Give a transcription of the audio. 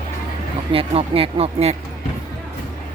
งอกแงกงอกแงกงอกแงก